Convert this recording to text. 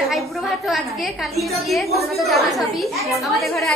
আইবুড়ো ভাত আজকে, কালকে বিয়ে, তোমরা তো জানো সবই। আমাদের ঘরে।